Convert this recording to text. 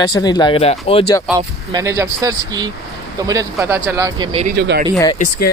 Pressure नहीं लग रहा है। और जब मैंने जब सर्च की तो मुझे पता चला कि मेरी जो गाड़ी है इसके